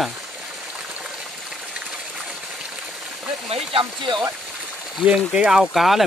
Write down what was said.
Hết mấy trăm triệu ấy. Riêng cái ao cá này.